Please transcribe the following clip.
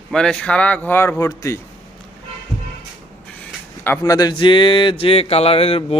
মানে সারা ঘর ভর্তি। আপনাদের যে যে কালারের।